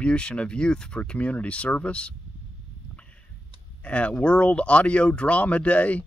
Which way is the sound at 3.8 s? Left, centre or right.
Left.